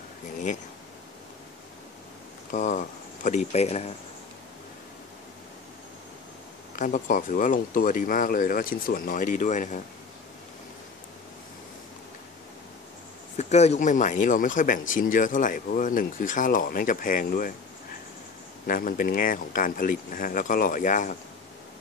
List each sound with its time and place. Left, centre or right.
2.5 s speech: left
6.8 s speech: left
13.4 s speech: left
18.7 s speech: left